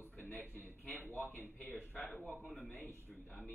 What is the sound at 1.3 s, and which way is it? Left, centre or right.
Speech, left.